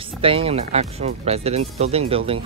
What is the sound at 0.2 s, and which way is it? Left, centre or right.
Speech, centre.